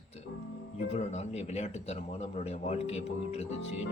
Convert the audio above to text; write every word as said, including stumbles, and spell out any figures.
இவ்வளோ நாள் நீ விளையாட்டுத்தனமாக நம்மளுடைய வாழ்க்கையை போயிட்டு இருந்துச்சு.